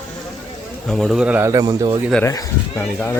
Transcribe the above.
ನಮ್ಮ ಹುಡುಗರೆಲ್ಲ ಆಲ್ರೆಡಿ ಮುಂದೆ ಹೋಗಿದ್ದಾರೆ. ನಾನು ನಿಧಾನ.